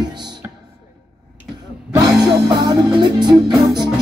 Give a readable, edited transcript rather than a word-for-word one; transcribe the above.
Bite your bottom lip to come.